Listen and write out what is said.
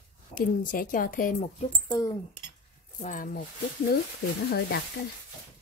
Trinh sẽ cho thêm một chút tương và một chút nước vì nó hơi đặc á.